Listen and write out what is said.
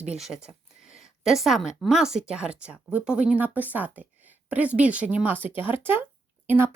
Збільшиться. Те саме маси тягарця ви повинні написати при збільшенні маси тягарця і написати.